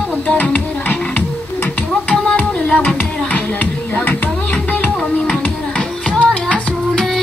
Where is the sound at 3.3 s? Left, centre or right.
Left.